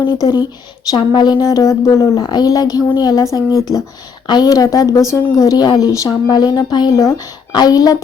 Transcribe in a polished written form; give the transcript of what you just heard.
कोणीतरी. शांबालेनं रथ बोलवला. आईला घेऊन यायला सांगितलं. आई रथात बसून घरी आली. शांबालेनं पाहिलं आईला.